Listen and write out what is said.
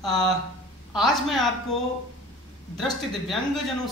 आज मैं आपको दृष्टि दिव्यांगजनों।